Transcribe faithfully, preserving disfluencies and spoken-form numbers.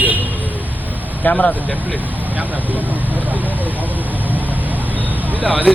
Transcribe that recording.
Camera. Template. இல்லை, அது.